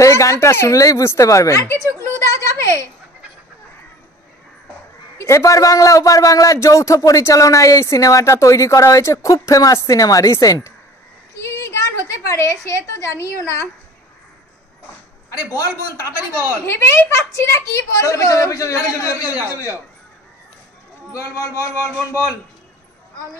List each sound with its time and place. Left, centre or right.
0.0 s a woman's voice: left
1.8 s a sound: right
2.1 s a sound: left
5.1 s a man's voice: left
11.4 s a sound: left
12.3 s a man's voice: left
15.2 s a man's voice: left
16.6 s a woman's voice: left
19.2 s a man's voice: right
21.1 s a man's voice: left